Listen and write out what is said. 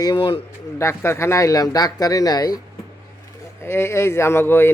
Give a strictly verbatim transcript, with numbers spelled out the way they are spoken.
এমন ডাক্তারখানা আইলাম, ডাক্তারই নাই। এই এই যে আমাকে।